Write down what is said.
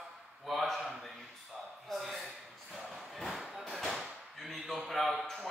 Wash and then install. It's easy to install, okay? Okay. You need don't put out.